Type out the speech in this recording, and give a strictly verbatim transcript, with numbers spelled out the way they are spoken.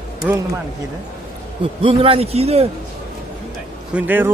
Rul nimaniki edi? Rul nimaniki edi? Hyundai.